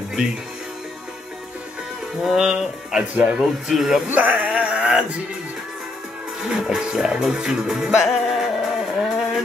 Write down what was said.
Be. I travel to Romantic. I travel to Romantic.